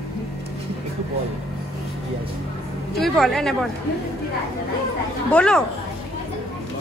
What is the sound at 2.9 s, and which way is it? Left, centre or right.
Speech, centre.